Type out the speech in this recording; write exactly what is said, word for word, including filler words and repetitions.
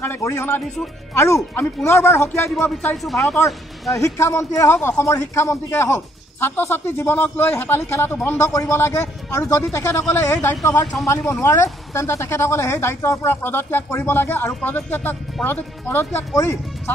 গৰিহণা দিছোঁ। আৰু আমি পুনৰবাৰ সকীয়াই দিব বিচাৰিছোঁ, ভাৰতৰ শিক্ষামন্ত্ৰীয়ে হওক, অসমৰ শিক্ষামন্ত্ৰীকে হওক, ছাত্ৰ ছাত্ৰী জীৱনক লৈ হেতালি খেলাটো বন্ধ কৰিব লাগে। আৰু যদি তেখেতসকলে এই দায়িত্বভাৰ চম্ভালিব নোৱাৰে, তেন্তে তেখেতসকলে সেই দায়িত্বৰ পৰা পদত্যাগ কৰিব লাগে আৰু পদত্যাগ পদত্যাগ কৰি।